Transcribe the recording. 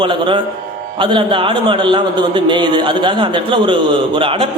வளர்க்குறோம், அதுல அந்த ஆடு மாடெல்லாம் வந்து வந்து மேயுது. அதுக்காக அந்த இடத்துல ஒரு அடப்பு.